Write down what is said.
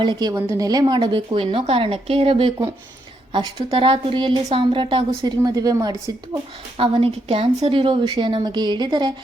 ಅವಳಿಗೆ ಒಂದು ನೆಲೆ ಮಾಡಬೇಕು ಎನ್ನೋ ಕಾರಣಕ್ಕೆ ಇರಬೇಕು. ಅಷ್ಟು ತರಾತುರಿಯಲ್ಲಿ ಸಾಮ್ರಾಟ್ ಹಾಗೂ ಸಿರಿ ಮದುವೆ ಮಾಡಿಸಿದ್ದು ಅವನಿಗೆ ಕ್ಯಾನ್ಸರ್ ಇರೋ ವಿಷಯ ನಮಗೆ ಹೇಳಿದರೆ.